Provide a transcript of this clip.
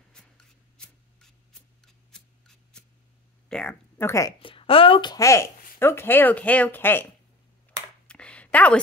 There. Okay. Okay. Okay, okay, okay. That was